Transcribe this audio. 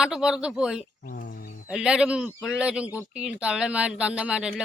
നാട്ടുപുറത്ത് പോയി. എല്ലാരും പിള്ളേരും കുട്ടിയും തള്ളമാരും തന്തമാരും എല്ലാം.